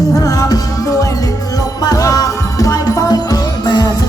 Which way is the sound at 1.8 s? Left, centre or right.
Left.